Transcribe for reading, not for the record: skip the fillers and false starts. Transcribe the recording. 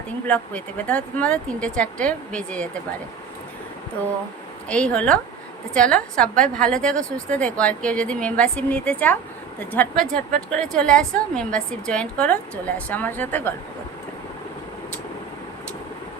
Blog পেতে পেতে হয়তো তোমাদের 3টে 4টে বেজে যেতে পারে। তো এই হলো। তো চলো সবাই ভালো থেকো, সুস্থ থেকো। আর কেউ যদি মেম্বারশিপ নিতে চাও তো ঝটপট ঝটপট করে চলে আসো, মেম্বারশিপ জয়েন করো, চলে আসো আমার সাথে গল্প করতে।